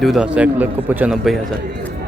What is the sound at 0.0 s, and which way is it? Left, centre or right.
A man's voice, centre.